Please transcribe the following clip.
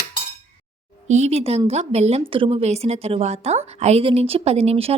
ఈ విధంగా బెల్లం తురుము వేసిన తరువాత 5 నుంచి 10 నిమిషాల.